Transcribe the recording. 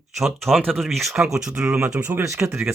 저한테도 좀 익숙한 고추들로만 좀 소개를 시켜드리겠습니다.